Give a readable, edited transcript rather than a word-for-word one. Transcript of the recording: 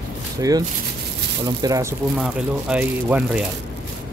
So yun, 8 piraso po mga kilo ay 1 real.